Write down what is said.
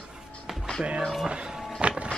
Bam.